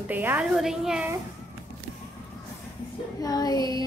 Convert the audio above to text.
तैयार हो रही हैं। हाय।